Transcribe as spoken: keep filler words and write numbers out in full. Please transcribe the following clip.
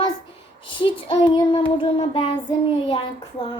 Hiç oyun hamuruna benzemiyor yani kıvam.